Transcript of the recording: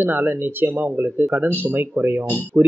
இதனால நிச்சயமா உங்களுக்கு கடன் சுமை குறையும்.